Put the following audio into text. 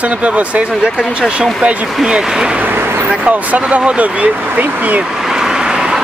Mostrando pra vocês onde é que a gente achou um pé de pinha aqui na calçada da rodovia e tem pinha.